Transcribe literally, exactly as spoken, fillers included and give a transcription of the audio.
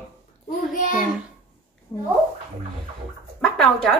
Dạ. Bắt đầu trở.